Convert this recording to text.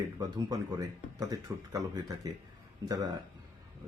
বা ধূমপান করে তাদের ঠোঁট কালো হয়ে থাকে। যারা